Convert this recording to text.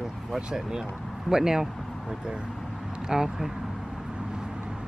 Watch that nail. What nail? Right there. Oh, okay.